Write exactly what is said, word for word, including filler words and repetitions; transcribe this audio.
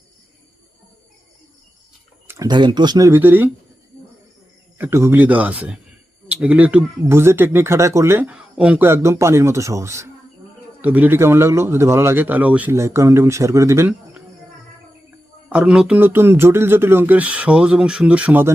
দেখেন, প্রশ্নের ভিতরেই একটু গুগলি দেওয়া আছে। এগুলো একটু বুঝে টেকনিক খাটা করলে অঙ্ক একদম পানির মতো সহজ। তো ভিডিওটি কেমন লাগলো? যদি ভালো লাগে তাহলে অবশ্যই লাইক, কমেন্ট এবং শেয়ার করে দিবেন। আর নতুন নতুন জটিল জটিল অঙ্কের সহজ এবং সুন্দর সমাধান।